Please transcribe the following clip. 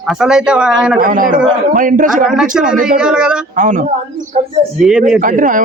అసలైతే ఆయన కట్టలేడు కదా. మరి ఇంట్రెస్ట్ 2 లక్షలైనా ఇయ్యాలి కదా. అవును. ఏమి కట్టినా?